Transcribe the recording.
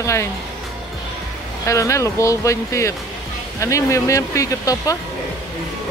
ឯងហើយដល់នេះរវល់វិញទៀតអានេះមានពីរកន្ទប់។